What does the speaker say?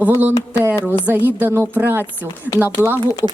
Волонтеру за віддану працю на благо.